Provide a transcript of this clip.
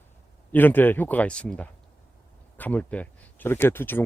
이런 때 효과가 있습니다. 감을 때 저렇게 지금.